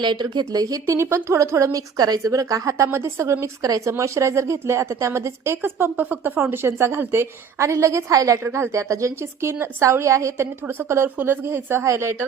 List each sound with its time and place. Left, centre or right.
0.5 s speech: right
0.9 s a woman's voice: right
2.2 s a woman's voice: right
3.6 s a woman's voice: right
5.6 s a woman's voice: right
8.4 s a woman's voice: right